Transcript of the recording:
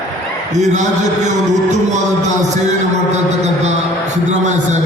ಈ ರಾಜ್ಯಕ್ಕೆ ಒಂದು ಉತ್ತಮವಾದಂತಹ ಸೇವೆಯನ್ನು ಮಾಡ್ತಾ ಇರ್ತಕ್ಕಂಥ ಸಿದ್ದರಾಮಯ್ಯ ಸಾಹೇಬ್.